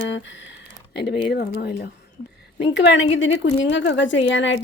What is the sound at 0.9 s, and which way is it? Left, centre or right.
A woman's voice, left.